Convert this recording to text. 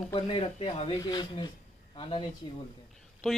ऊपर नहीं रखते, हवे के इसमें आना नहीं चाहिए बोलते हैं। तो।